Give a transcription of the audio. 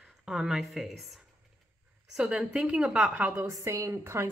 on my face. So then thinking about how those same kinds